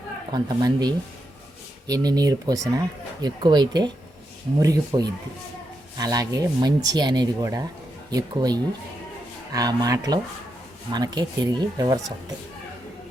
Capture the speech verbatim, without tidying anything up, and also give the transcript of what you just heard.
కొంతమంది ఎన్ని నీరు పోసినా ఎక్కువైతే మురిగిపోయిద్ది. అలాగే మంచి అనేది కూడా ఎక్కువయ్యి ఆ మాటలు మనకే తిరిగి రివర్స్ వస్తాయి.